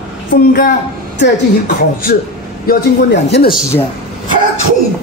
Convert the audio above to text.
风干，再进行烤制，要经过2天的时间。还冲。